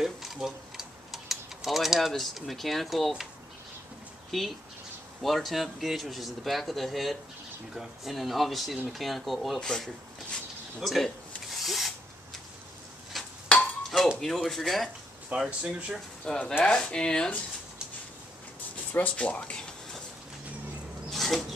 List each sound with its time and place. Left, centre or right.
0.0 s typing: centre
4.3 s speech: centre
10.8 s a sound: centre
13.5 s ping: centre
13.8 s speech: centre
15.3 s speech: centre
16.3 s speech: centre
18.9 s speech: centre
21.1 s a sound: centre